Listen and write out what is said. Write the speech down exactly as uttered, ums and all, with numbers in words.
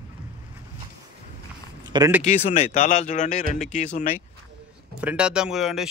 రెండు కీస్ ఉన్నాయి, తాళాలు చూడండి, రెండు కీస్ ఉన్నాయి. ఫ్రంట్ అద్దం చూడండి.